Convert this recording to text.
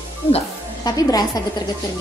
Enggak. Tapi berasa getar-getar.